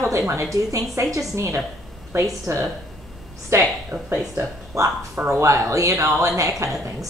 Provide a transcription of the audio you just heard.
They want to do things. They just need a place to stay, a place to plop for a while, you know, and that kind of thing.